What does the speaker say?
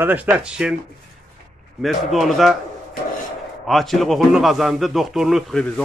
Arkadaşlar Çiçeğin Mesutoğlu da aşçılık okulunu kazandı. Doktorluğu tutuyor biz.